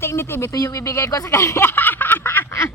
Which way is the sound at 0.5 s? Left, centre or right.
Left.